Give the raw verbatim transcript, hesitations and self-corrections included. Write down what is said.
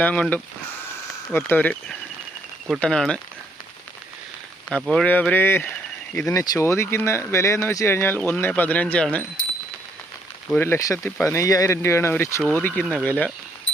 എല്ലാം കൊണ്ടും ഒത്തൊരു കുട്ടനാണ്. അപ്പോൾ അവർ ഇതിന് ചോദിക്കുന്ന വിലയെന്ന് വെച്ച് കഴിഞ്ഞാൽ ഒന്ന് പതിനഞ്ചാണ്. ഒരു ലക്ഷത്തി പതിനയ്യായിരം രൂപയാണ് അവർ ചോദിക്കുന്ന വില.